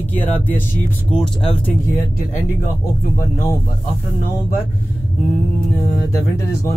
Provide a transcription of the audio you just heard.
Care of their sheep, goats, everything here till ending of October, November. After November, the winter is gone.